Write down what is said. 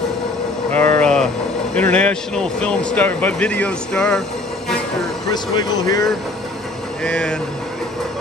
Our international film star, but video star, Mr. Chris Wiggle here, and